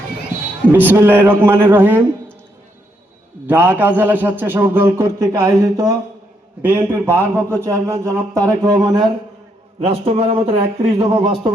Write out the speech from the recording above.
বিসমিল্লাহির রহমানির রহিম। ঢাকা জেলা স্বেচ্ছাসেবক দল কর্তৃক আয়োজিত বিএনপির ভারপ্রাপ্ত চেয়ারম্যান জনাব তারেক রহমানের রাষ্ট্র মেরামতের 31 দফা বাস্তবায়ন।